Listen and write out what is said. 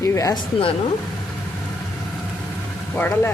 ఇవి వేస్తున్నాను. వడలు.